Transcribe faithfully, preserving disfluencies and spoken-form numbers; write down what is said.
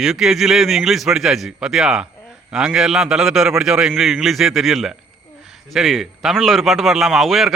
யூகேஜிலே நீ இங்கிலீஷ் படிச்சாச்சு பாத்தியா? நாங்கள் எல்லாம் தலைதட்டு வரை படிச்சவரை எங்களுக்கு இங்கிலீஷே தெரியல. சரி, தமிழில் ஒரு பாட்டு பாடலாமா? ஔவையார்.